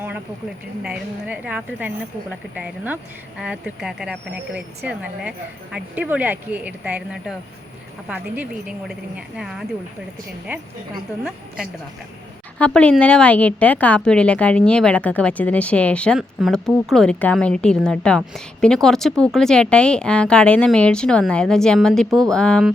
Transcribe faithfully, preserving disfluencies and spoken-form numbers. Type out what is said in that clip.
ഓണപ്പൂക്കൾ ഇട്ടിട്ടുണ്ടായിരുന്നു. ഇന്നലെ രാത്രി തന്നെ പൂക്കളൊക്കെ ഇട്ടായിരുന്നു. തൃക്കാക്കരപ്പനൊക്കെ വെച്ച് നല്ല അടിപൊളിയാക്കി എടുത്തായിരുന്നു കേട്ടോ. അപ്പോൾ അതിന്റെ വീഡിയോയും കൂടി ഇതിൽ ഞാൻ ആദ്യം ഉൾപ്പെടുത്തിയിട്ടുണ്ട്. അപ്പോൾ അതൊന്ന് കണ്ടു നോക്കാം. അപ്പോൾ ഇന്നലെ വൈകിട്ട് കാപ്പിയുടെയെല്ലാം കഴിഞ്ഞ് വിളക്കൊക്കെ വെച്ചതിന് ശേഷം നമ്മൾ പൂക്കൾ ഒരുക്കാൻ വേണ്ടിയിട്ട് ഇരുന്നു കേട്ടോ. പിന്നെ കുറച്ച് പൂക്കൾ ചേട്ടായി കടയിൽ നിന്ന് മേടിച്ചിട്ട് വന്നായിരുന്നു. ജമന്തി പൂ.